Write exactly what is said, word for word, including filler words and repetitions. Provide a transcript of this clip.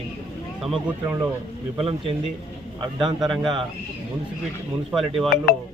సమకూర్చడంలో విఫలం చెంది అర్ధాంతరంగా మున్సిపి మున్సిపాలిటీ వాళ్ళు.